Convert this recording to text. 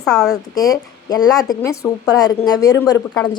சாதத்துக்கு எல்லாத்துக்குமே சூப்பராக இருக்குங்க. வெறும் பருப்பு கடைஞ்சி.